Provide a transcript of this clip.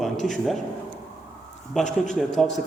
Kişiler başka kişilere tavsiye.